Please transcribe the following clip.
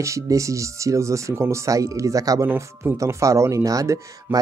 Nesses silos assim, quando sai, eles acabam não pintando farol nem nada, mas